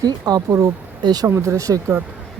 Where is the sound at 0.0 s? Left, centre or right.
Right.